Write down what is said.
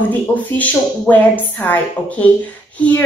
The official website, okay? Here.